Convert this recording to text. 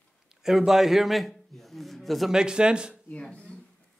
Everybody hear me? Yeah. Does it make sense? Yes.